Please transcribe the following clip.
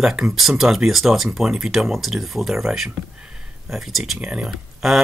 That can sometimes be a starting point if you don't want to do the full derivation, if you're teaching it anyway.